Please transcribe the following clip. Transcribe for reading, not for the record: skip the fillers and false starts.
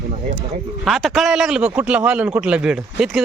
आता कळायला लागलं बघ कुठला हॉल आणि कुठला बेड. इतके.